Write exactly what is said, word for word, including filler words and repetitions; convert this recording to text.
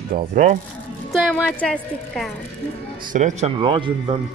Dobro. To je moja čestitka. Srećan rođendan.